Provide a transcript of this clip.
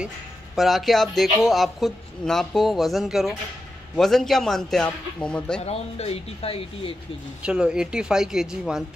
पर आके आप देखो, आप खुद नापो, वज़न करो। वज़न क्या मानते हैं आप मोहम्मद भाई? Around 85-88 kg। चलो 85 kg मानते।